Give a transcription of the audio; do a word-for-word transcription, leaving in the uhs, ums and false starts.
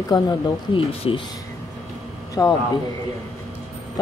Ka na daw, kisses. Sabi. Amo ko yan.